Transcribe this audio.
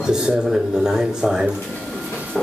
The 7 and the 9-5.